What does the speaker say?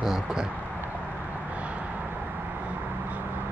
Ah, ok.